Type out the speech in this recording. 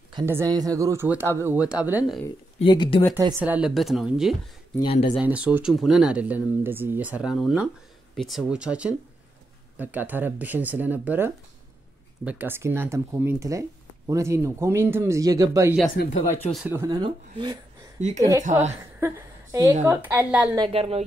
ከእንደዚህ አይነት ነገሮች ወጣ ብለን የግድ መታየት ስላለበት ነው እንጂ እኛ እንደዚህ አይነት ሰዎችም ሁነን አይደለንም እንደዚህ እየሰራ ነው። እና ቤተሰቦቻችን በቃ ተረብሸን ስለነበረ በቃ እስኪ እናንተም comment ላይ፣ እውነቴን ነው፣ comment ም እየገባ እያስነበባቸው ስለሆነ ነው። ይቅርታ። ይሄ እኮ ቀላል ነገር ነው።